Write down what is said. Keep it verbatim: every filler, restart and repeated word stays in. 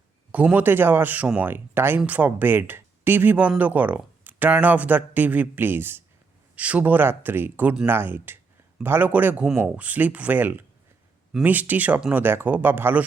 ঘুমোতে যাওয়ার সময়, Time for bed. TV বন্ধ করো, Turn off the T V, please. শুভরাত্রি, Good night. ভালো করে ঘুমোও, Sleep well. মিষ্টি স্বপ্ন দেখো বা ভালো।